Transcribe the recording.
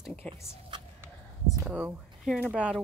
In case. So here in about a